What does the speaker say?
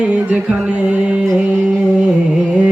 যেখানে।